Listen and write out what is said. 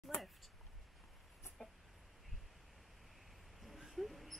Left.